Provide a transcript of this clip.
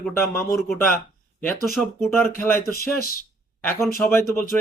কোটা, মামুর কোটা, এত সব কোটার খেলায় তো শেষ। এখন সবাই তো বলছে।